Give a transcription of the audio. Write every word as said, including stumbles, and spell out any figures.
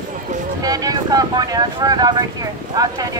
San Diego, California. That's where we're at right here. Out San Diego.